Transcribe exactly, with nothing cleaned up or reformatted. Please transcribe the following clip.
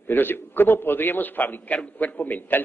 Pero ¿cómo podríamos fabricar un cuerpo mental?